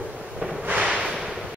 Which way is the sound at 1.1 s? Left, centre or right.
Centre.